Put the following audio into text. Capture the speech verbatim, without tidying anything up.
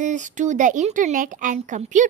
To the internet and computers.